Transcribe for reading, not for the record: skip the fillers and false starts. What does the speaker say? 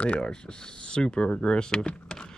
They are just super aggressive.